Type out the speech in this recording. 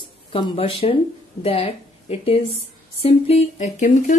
Combustion, that it is simply a chemical